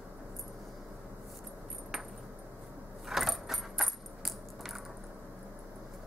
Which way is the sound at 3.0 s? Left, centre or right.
Centre.